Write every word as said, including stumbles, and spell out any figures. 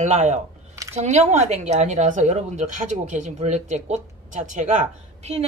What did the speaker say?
달라요. 정형화된 게 아니라서 여러분들 가지고 계신 블랙잭 꽃 자체가 피는.